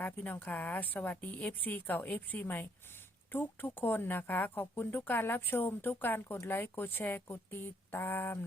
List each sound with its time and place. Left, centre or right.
0.0 s speech: left